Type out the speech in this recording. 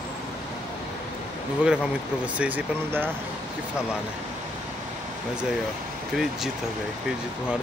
Não vou gravar muito pra vocês aí pra não dar o que falar, né? Mas aí, ó. Acredita, velho. Acredita, uma hora.